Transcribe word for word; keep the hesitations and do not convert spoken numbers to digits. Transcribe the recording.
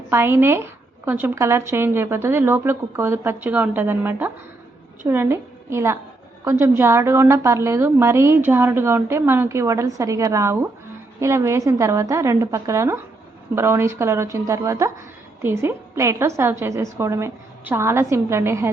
పైనే కొంచెం colour change అయిపోతుంది, లోపల కుక్ అవ్వదు, పచ్చిగా ఉంటుంది అనమాట. చూడండి, ఇలా కొంచెం జారుడుగా ఉన్నా పర్లేదు, మరీ జారుడుగా ఉంటే మనకి వడలు సరిగా రావు. ఇలా వేసిన తర్వాత రెండు పక్కలను బ్రౌనిష్ కలర్ వచ్చిన తర్వాత తీసి ప్లేట్లో సర్వ్ చేసేసుకోవడమే. చాలా సింపుల్ అండి.